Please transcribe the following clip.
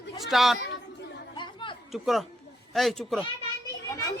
Start. চুপ করো, এই চুপ করো।